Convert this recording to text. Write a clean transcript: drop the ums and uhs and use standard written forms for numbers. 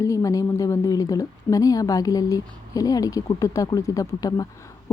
ಮನೆ ಮುಂದೆ ಬಂದು ಇಳಿದಳು. ಮನೆಯ ಬಾಗಿಲಲ್ಲಿ ಎಲೆ ಅಡಿಕೆ ಕುಟ್ಟುತ್ತಾ ಕುಳಿತಿದ್ದ ಪುಟ್ಟಮ್ಮ.